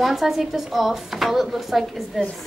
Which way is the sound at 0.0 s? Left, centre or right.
Centre.